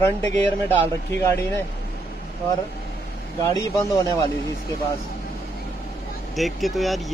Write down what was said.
Front gear में डाल रखी गाड़ी ने और गाड़ी बंद होने वाली थी इसके पास। देख के तो यार।